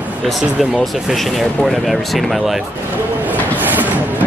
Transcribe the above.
This is the most efficient airport I've ever seen in my life.